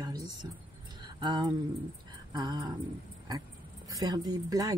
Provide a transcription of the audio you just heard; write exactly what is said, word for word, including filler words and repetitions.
Service, à, à, à faire des blagues.